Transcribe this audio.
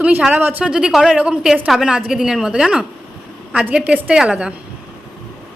তুমি সারা বছর যদি করো এরকম টেস্ট হবে না আজকে দিনের মতো, জানো? আজকের টেস্টটাই আলাদা।